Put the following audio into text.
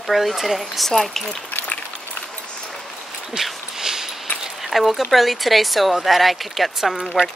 Early today so I could I woke up early today so that I could get some work